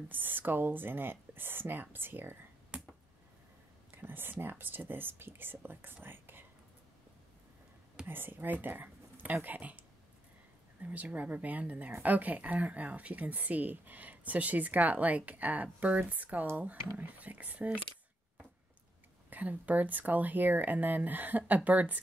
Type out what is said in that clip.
Skulls in it snaps here. Kind of snaps to this piece, it looks like. I see, right there. Okay. There was a rubber band in there. Okay, I don't know if you can see. So she's got like a bird skull. Let me fix this. Kind of bird skull here, and then a bird